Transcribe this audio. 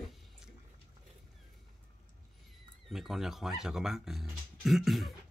Mấy con nhà Khoai chào các bác.